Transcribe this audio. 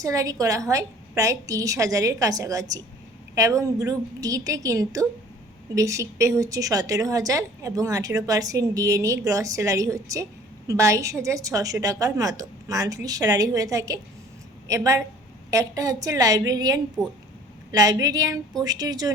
Salary করা হয় প্রায় 30,000-এর কাছাকাছি। এবং গ্রুপ ডিতে কিন্তু বেসিক পে হচ্ছে 17,000 এবং 18% ডিএ নিয়ে গ্রস স্যালারি হচ্ছে 22,600 টাকার মতো মান্থলি স্যালারি হয়ে থাকে। এবার একটা হচ্ছে librarian post. Librarian পোস্টের জন্য।